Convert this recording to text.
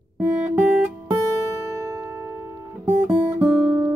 (no speech)